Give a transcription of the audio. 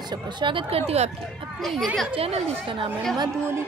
सबका स्वागत करती हूँ आपके अपने यूट्यूब चैनल जिसका नाम है मधुली।